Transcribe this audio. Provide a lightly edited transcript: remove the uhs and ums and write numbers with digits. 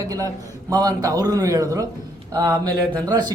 ಮಾವ ಅಂತ ಅವರು ಹೇಳಿದ್ರು. ಆಮೇಲೆ ಧನರಾಜ್.